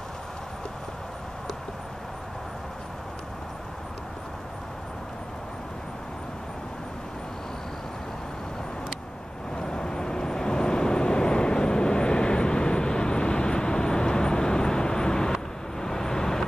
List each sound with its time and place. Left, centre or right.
9.6 s vehicle: left